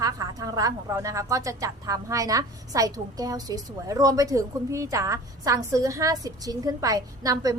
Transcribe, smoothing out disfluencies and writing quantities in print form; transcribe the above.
ขาทางร้านของเรานะคะ ก็จะจัดทำให้นะ ใส่ถุงแก้วสวยๆ รวมไปถึงคุณพี่จ๋าสั่งซื้อ 50 ชิ้นขึ้นไปนำไป